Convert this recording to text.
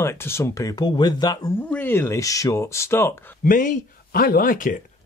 To some people with that really short stock. Me, I like it.